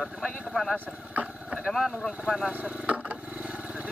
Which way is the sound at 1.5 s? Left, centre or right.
Centre.